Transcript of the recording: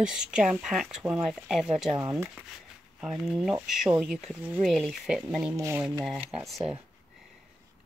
Most jam-packed one I've ever done. I'm not sure you could really fit many more in there. That's a